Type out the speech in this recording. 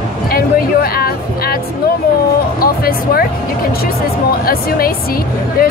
And when you're at normal office work, you can choose this mode, assume AC. There's